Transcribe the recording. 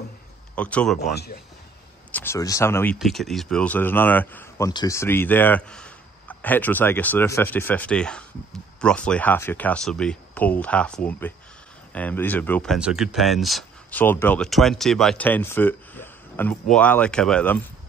October born. So we're just having a wee peek at these bulls. There's another 1, 2, 3 there. Heterozygous, so they're 50-50. Roughly half your cattle will be polled, half won't be. But these are bull pens, they're good pens, solid built. They're 20 by 10 foot. Yeah. And what I like about them,